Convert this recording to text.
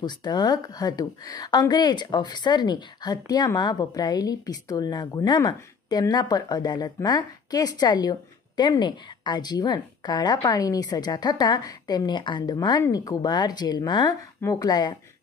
પુસ્તક હતું. અંગ્રેજ ઓફિસરની હત્યામાં વપરાયેલી પિસ્તોલના ગુનામાં તેમના પર અદાલતમાં કેસ ચાલ્યો. તેમને આજીવન કાળા પાણીની સજા થતાં તેમને આંદમાન નિકોબાર જેલમાં મોકલાયા.